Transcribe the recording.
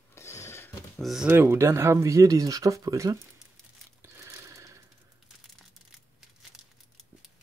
So, dann haben wir hier diesen Stoffbeutel.